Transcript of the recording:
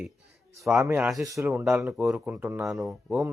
స్వామి ఆశీస్సులు ఉండాలని కోరుకుంటున్నాను. ఓం.